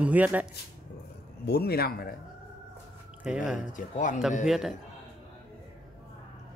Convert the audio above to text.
Huyết đấy. 40 năm rồi đấy. Thế mà trẻ con tâm huyết đấy.